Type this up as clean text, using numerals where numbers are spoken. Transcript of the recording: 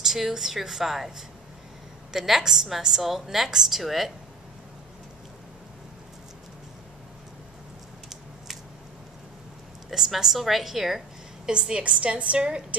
2 through 5. The next muscle next to it, this muscle right here, is the extensor